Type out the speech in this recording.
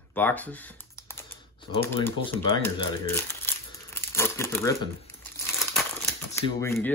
boxes. So hopefully we can pull some bangers out of here. Let's get to ripping. Let's see what we can get.